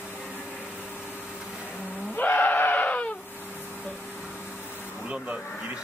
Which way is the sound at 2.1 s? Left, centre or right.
Left.